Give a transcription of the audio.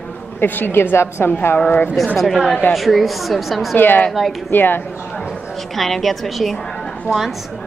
If she gives up some power, or if there's something like that. Truce of some sort. Yeah. Like, yeah. She kind of gets what she wants.